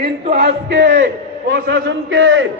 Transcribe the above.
কিন্তু আজকে প্রশাসনকে।